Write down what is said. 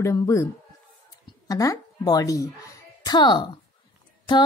உடம்பு, அதான் பாடி. த.